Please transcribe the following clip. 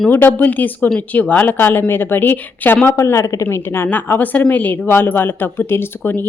నువ్వు డబ్బులు తీసుకొని వచ్చి వాళ్ళ కాళ్ళ మీద పడి క్షమాపణలు అడగటం ఏంటి నాన్న, అవసరమే లేదు. వాళ్ళు వాళ్ళ తప్పు తెలుసుకొని.